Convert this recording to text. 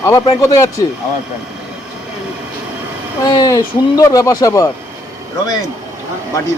আবার প্র্যাঙ্ক করতে যাচ্ছে। আবার প্র্যাঙ্ক করতে যাচ্ছে। মানে সুন্দর ব্যাপার স্যাপার। রমেন বাটি।